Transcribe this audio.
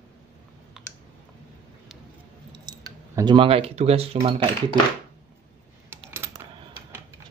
Dan cuma kayak gitu guys, cuman kayak gitu.